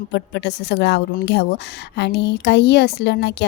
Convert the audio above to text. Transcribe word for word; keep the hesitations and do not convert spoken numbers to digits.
पटपट असं सगळं आवरून घ्यावं आणि काहीही असलं ना की.